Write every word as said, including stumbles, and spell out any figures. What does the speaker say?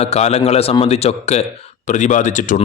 കാലങ്ങളെ സംബന്ധിച്ചൊക്കെ പ്രതിപാദിച്ചിട്ടുണ്ട്.